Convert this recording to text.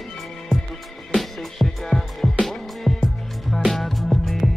Mundo, pensei chegar meu momento, parado no meio.